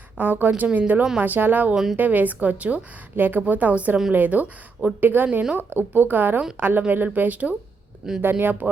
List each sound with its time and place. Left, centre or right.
0.2 s a woman's voice: right
1.7 s a woman's voice: centre
2.0 s a woman's voice: right
8.2 s a woman's voice: right